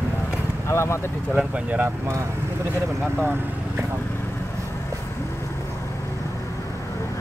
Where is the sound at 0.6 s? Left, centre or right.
Left.